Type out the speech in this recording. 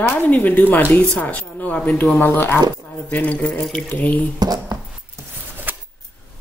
I didn't even do my detox. Y'all know I've been doing my little apple cider vinegar every day.